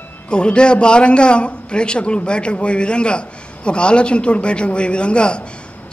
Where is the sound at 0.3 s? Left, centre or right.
Centre.